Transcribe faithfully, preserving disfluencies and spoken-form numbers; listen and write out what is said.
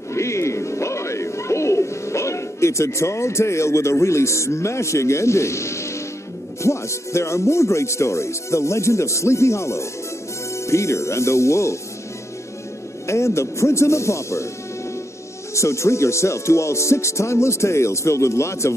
Fee, fi, fo, fum. It's a tall tale with a really smashing ending. Plus, there are more great stories. The Legend of Sleepy Hollow, Peter and the Wolf, and The Prince and the Pauper. So treat yourself to all six timeless tales filled with lots of